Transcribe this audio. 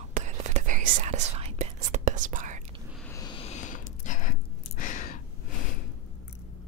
For the very satisfying bit is the best part.